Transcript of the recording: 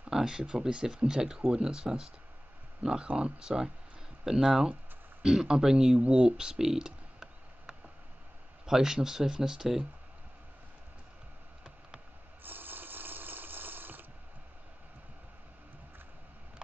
I should probably see if I can check the coordinates first. No, I can't, sorry. But now, I'll bring you warp speed. Potion of Swiftness 2.